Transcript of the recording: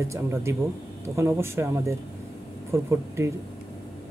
আমরা দিব, তখন অবশ্যই আমাদের 440-র।